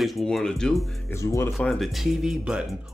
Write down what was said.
Things we want to do is we want to find the TV button.